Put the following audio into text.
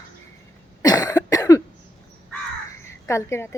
কালকে রাতে।